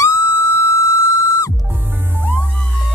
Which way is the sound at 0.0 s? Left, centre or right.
Left.